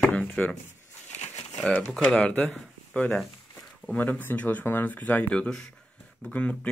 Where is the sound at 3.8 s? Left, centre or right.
Left.